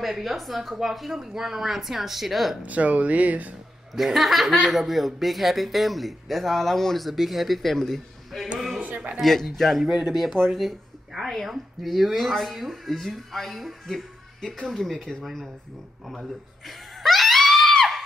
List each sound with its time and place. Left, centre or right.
0.0 s speech: centre
2.6 s speech: right
3.9 s speech: centre
8.5 s a sound: centre
8.8 s a sound: right
9.2 s speech: centre
14.4 s speech: centre
15.2 s speech: centre
16.6 s screaming: centre